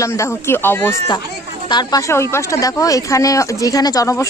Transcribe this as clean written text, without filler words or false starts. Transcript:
দেখো কি অবস্থা। তার পাশে ওই পাশটা দেখো, এখানে যেখানে জনবসতি।